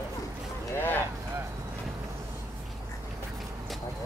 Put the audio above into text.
Yeah.